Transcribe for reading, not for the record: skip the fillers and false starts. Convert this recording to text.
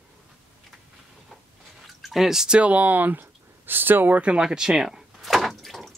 And it's still on, still working like a champ.